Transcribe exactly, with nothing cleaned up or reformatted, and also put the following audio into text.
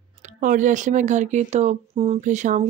और जैसे मैं घर गई तो फिर शाम।